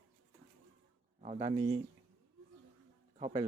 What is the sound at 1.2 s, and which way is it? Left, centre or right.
Speech, right.